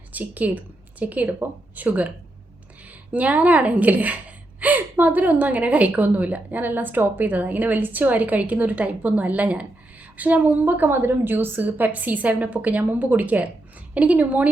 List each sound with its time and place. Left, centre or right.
0.1 s a woman's voice: right